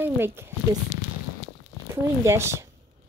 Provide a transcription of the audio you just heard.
Make this Korean dish.